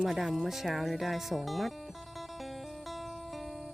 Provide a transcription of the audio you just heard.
มาดำเมื่อเช้านี้ได้สองมัด